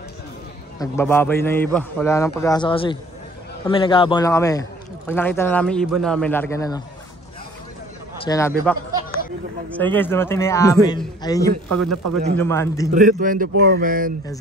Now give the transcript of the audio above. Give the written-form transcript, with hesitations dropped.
Nagbababay na yung iba. Wala nang pag-asa kasi. Kami nag-aabang lang kami. Pag nakita na namin ibon namin, larga na, no. So yan, I'll be back. So yun guys, dumating na yung amin. Ayun yung pagod na pagod yung lumanding. 324, man. Let's